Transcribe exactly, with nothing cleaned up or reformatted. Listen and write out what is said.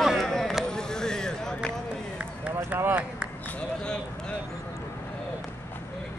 शाबाश शाबाश।